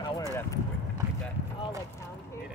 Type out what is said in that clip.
I wanted to have quick like that. Oh, like pound cake?